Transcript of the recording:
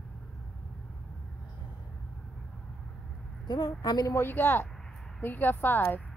Come on. How many more you got? I think you got 5.